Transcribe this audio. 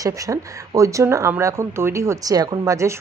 Reception, ওই জন্য আমরা এখন তৈরি হচ্ছি। এখন বাজে।